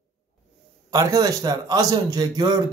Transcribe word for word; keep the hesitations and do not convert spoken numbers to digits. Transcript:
Arkadaşlar az önce gördüğünüz